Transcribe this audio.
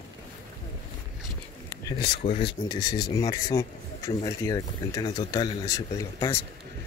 Es jueves 26 de marzo, primer día de cuarentena total en la ciudad de La Paz.